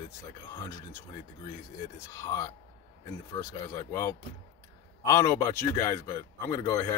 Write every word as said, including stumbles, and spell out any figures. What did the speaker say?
It's like a hundred and twenty degrees. It is hot. And the first guy's like, well, I don't know about you guys, but I'm gonna go ahead.